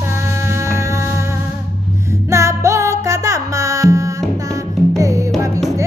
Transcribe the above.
Na boca da mata eu avistei.